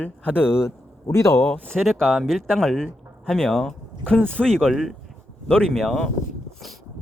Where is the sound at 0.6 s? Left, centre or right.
Left.